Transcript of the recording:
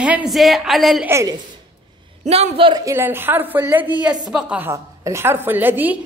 همزة على الألف، ننظر إلى الحرف الذي يسبقها، الحرف الذي.